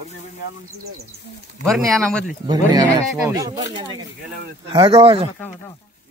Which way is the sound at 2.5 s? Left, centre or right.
Centre.